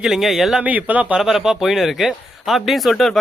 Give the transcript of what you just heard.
இல்லைங்க, எல்லாமே இப்பதான் பரபரப்பா போயின்னு இருக்கு அப்படின்னு சொல்லிட்டு ஒரு.